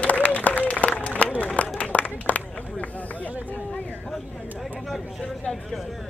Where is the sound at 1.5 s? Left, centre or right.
Left.